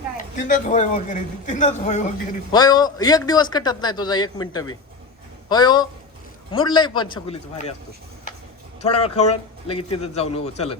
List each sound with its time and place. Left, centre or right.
0.3 s a man's voice: left
8.8 s a man's voice: centre